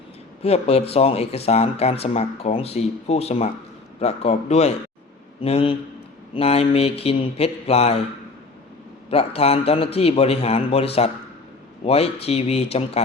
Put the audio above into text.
เพื่อเปิดซองเอกสารการสมัครของ 4 ผู้สมัคร ประกอบด้วย 1. นายเมฆินทร์ เพ็ชรพลาย ประธานเจ้าหน้าที่บริหารบริษัท ไวท์ทีวี จำกัด